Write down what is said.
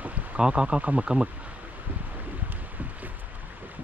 Có mực, có mực.